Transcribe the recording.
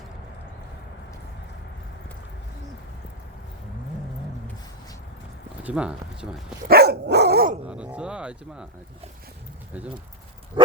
하지마, 하지마. 알았어, 하지마, 하지마. 하지마.